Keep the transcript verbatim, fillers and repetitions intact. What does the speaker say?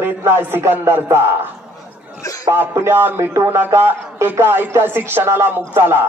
प्रयत्न आहे सिकंदरचा. पापण्या मिटू नका, एका ऐतिहासिक क्षणाला मुख चाला.